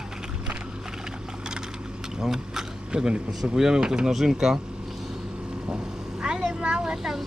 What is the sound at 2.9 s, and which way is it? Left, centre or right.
Speech, right.